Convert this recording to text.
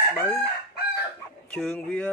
ស្បូវជើងវា។